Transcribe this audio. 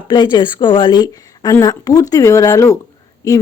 apply చేసుకోవాలి అన్న పూర్తి వివరాలు ఈ